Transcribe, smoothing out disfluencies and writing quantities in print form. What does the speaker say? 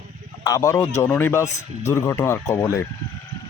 আবারও জননী বাস দুর্ঘটনার কবলে।